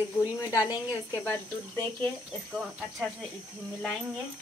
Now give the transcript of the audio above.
गुड़ी में डालेंगे, उसके बाद दूध दे के इसको अच्छा से मिलाएंगे।